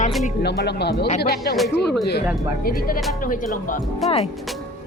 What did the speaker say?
লম্বা লম্বা হবে। ওই তো একটা হয়েছে। প্রচুর হয়েছিল একবার। এদিকে দেখ একটা হয়েছে লম্বা। তাই।